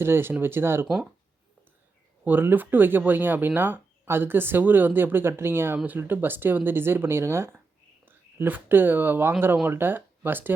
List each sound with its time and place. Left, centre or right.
0.0 s speech: right
2.2 s speech: right